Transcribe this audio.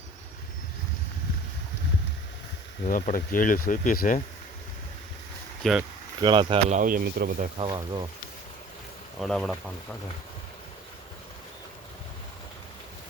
આપણે કેળી સોંપી છે, કેળા થયા, આવજો મિત્રો બધા ખાવા. જો અવડા વડા પાન કાઢે.